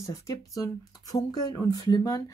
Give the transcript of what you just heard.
Das gibt so ein Funkeln und Flimmern.